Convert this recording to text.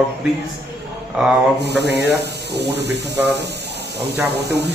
Please আমার ঘুমটা ভেঙে যাক, ও উঠে ব্রেকফাস্ট বানাবে। আমি চা করতে উঠি।